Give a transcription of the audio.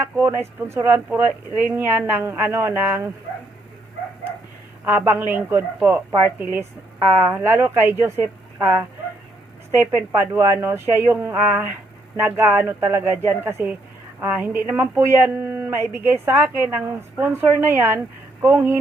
Ako na sponsoran po rin yan ng ano ng Abang Lingkod po party list, lalo kay Joseph Stephen Paduano, siya yung nag-aano talaga diyan kasi hindi naman po yan maibigay sa akin ang sponsor na yan kung